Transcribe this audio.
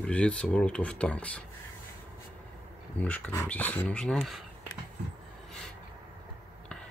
Грузиться World of Tanks. Мышка нам здесь не нужна.